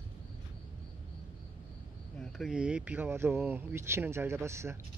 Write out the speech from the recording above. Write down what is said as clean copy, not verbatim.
거기 비가 와도 위치는 잘 잡았어.